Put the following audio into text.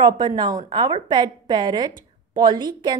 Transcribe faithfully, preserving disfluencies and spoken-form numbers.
Proper noun. Our pet parrot Polly can.